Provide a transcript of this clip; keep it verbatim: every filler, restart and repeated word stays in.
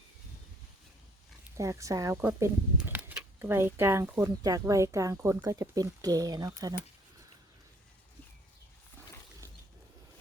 จากสาวก็เป็น วัยกลางคนจากวัยกลางคนก็จะเป็นแก่เนาะค่ะเนาะ